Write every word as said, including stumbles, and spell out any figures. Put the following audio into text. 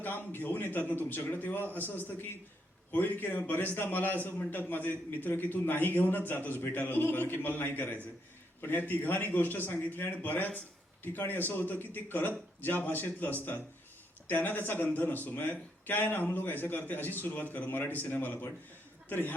काम घेऊन येतात ना तुमच्याकडे, तेव्हा असं असतं की होईल की नाही. बरेचदा मला असं म्हणतात माझे मित्र की तू नाही घेऊनच जातोस भेटायला लोकांना की मला नाही करायचं. पण या तिघांनी गोष्ट सांगितली आणि बऱ्याच ठिकाणी असं होतं की ते करत ज्या भाषेतलं असतात त्यांना त्याचा गंध नसतो. म्हणजे काय आहे ना, हम लोग ऐसा करते, अशीच सुरुवात करत मराठी सिनेमाला पण. तर ह्या.